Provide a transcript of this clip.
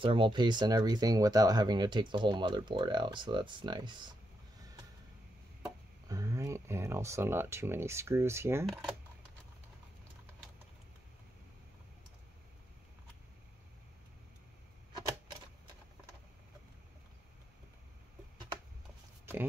Thermal paste and everything without having to take the whole motherboard out, so that's nice. Alright, and also not too many screws here. Okay,